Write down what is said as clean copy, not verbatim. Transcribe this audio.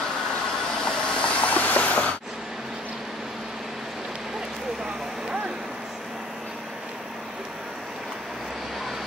(no speech)